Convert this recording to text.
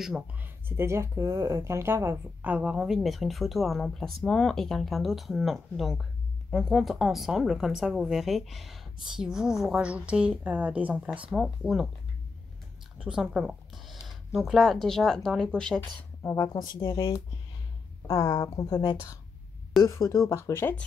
Jugement. C'est-à-dire que quelqu'un va avoir envie de mettre une photo à un emplacement et quelqu'un d'autre non. Donc, on compte ensemble, comme ça vous verrez si vous, vous rajoutez des emplacements ou non. Tout simplement. Donc là, déjà, dans les pochettes, on va considérer qu'on peut mettre deux photos par pochette.